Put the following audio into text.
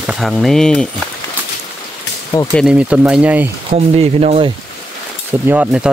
ກະທາງນີ້ ໂອເຄ ນີ້ມີຕົ້ນໄມ້ໃຫຍ່ ຮົ່ມດີພີ່ນ້ອງເອີຍ ສຸດຍອດໃນຕອນ